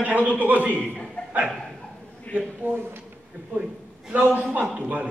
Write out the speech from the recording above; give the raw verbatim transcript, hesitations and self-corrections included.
Mangiano tutto così. Eh. E poi, e poi, l'auto fatto qual è?